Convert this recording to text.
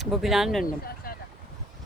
Bu binanın önünde mi? Aşağıda.